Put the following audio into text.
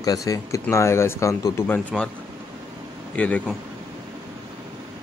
कैसे कितना आएगा इसका अंतुतु बेंचमार्क, ये देखो।